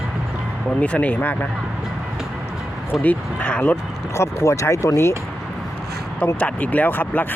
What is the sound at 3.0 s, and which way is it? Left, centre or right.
Speech, centre.